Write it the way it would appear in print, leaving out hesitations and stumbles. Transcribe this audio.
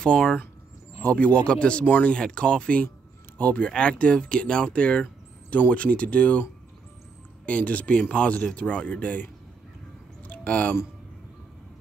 Far. Hope you woke up this morning, had coffee. I hope you're active, getting out there, doing what you need to do, and just being positive throughout your day.